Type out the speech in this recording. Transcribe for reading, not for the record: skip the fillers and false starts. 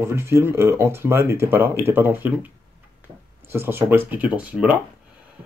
Vu le film, Ant-Man n'était pas là, n'était pas dans le film. Ça sera sûrement expliqué dans ce film-là.